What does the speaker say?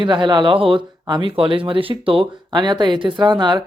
राहायला आलो आहोत. आम्ही कॉलेजमध्ये शिकतो आणि आता येथेच राहणार.